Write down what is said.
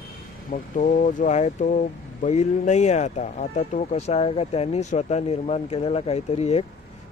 मग तो जो आहे तो बैल नाही आहे आता. आता तो कसा आहे का, त्यांनी स्वतः निर्माण केलेला काहीतरी एक.